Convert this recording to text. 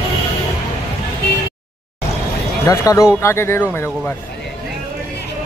10 का दो उठा के दे दो मेरे को बस।